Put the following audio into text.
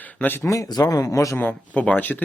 Значить, ми з вами можемо побачити.